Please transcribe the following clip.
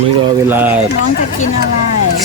นี่ก็เวลา น้องจะกินอะไร?